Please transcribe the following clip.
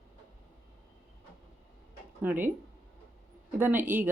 ನೋಡಿ, ಇದನ್ನು ಈಗ.